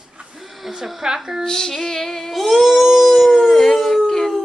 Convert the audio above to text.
It's a Crocker chicken.